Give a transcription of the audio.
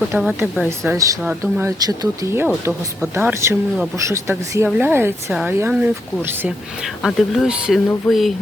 Та в АТБ зайшла. Думаю, чи тут є ото господарче мило, або щось так з'являється, а я не в курсі. А дивлюсь, новий.